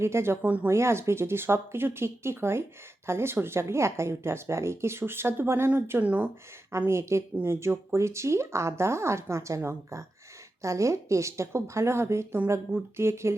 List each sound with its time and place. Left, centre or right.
0.0 s speech: right
0.4 s speech: right
0.7 s speech: right
6.7 s speech: right